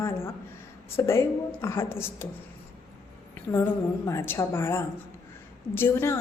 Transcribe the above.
सदैव पाहत असतो. म्हणून माझ्या बाळा, जीवनात.